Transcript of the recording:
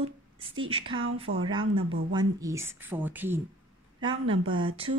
Stitch count for round number 1 is 14. Round number 2.